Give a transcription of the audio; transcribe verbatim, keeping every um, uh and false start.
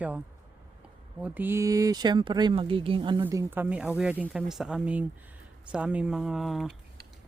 Siya. O di, syempre, magiging ano din kami, aware din kami sa aming, sa aming mga.